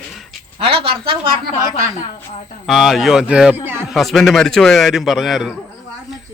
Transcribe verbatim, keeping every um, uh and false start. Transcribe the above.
അവിടെ ഭർത്താവ് പാടുന്ന പാട്ടാണ്. ആ, അയ്യോ, ഹസ്ബൻഡ് മരിച്ചുപോയ കാര്യം പറഞ്ഞായിരുന്നു.